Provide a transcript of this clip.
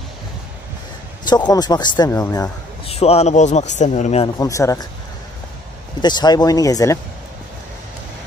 Çok konuşmak istemiyorum ya. Şu anı bozmak istemiyorum yani konuşarak. Bir de Çayboynu'nu gezelim.